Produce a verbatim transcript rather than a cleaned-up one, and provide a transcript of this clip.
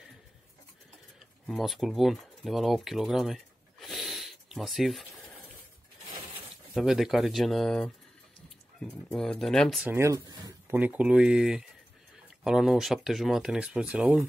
Un mascul bun, undeva la opt kilograme, masiv. Se vede că are genă de neamț în el. Bunicul lui a luat nouăzeci și șapte jumate în expoziție la Ulm.